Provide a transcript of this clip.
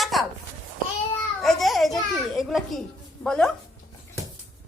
তাকাও। এই যে কি, এগুলা কি বলো?